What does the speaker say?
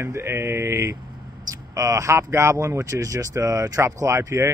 A Hopgoblin, which is just a tropical IPA.